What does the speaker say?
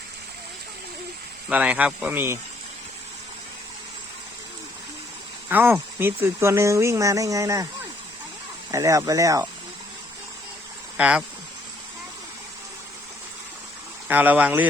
ตัวไหนครับก็มี เอ้า มีตัวหนึ่งวิ่งมาได้ไงนะ ไปแล้วไปแล้ว ครับ เอาระวังลื่น